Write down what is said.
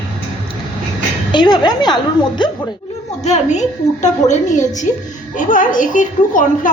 এইভাবে আমি আলুর মধ্যে আমি পুরটা ভরে নিয়েছি। এবার একে একটু কর্নফ্লাওয়ার।